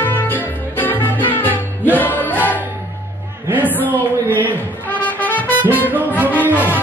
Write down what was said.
Eso, muy bien. Continuamos conmigo.